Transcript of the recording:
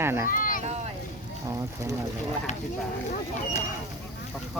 นะ อ๋อ ถุงละ 100 50 บาท.